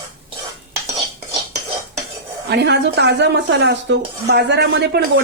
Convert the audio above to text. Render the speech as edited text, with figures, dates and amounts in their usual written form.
आणि हा जो ताजा मसाला असतो, बाजारामध्ये पण गोडा.